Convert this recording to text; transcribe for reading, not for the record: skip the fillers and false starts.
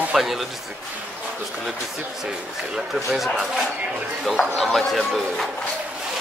Accompagner le district, parce que le district, c'est l'acteur principal. Donc en matière de.